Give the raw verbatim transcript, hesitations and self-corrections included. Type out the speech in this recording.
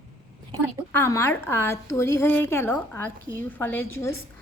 আমার তৈরি হয়ে গেল কিউই ফলের জুস।